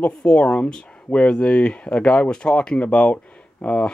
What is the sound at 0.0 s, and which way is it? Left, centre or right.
Speech, left.